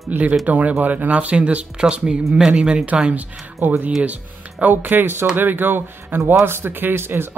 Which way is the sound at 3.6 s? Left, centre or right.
Right.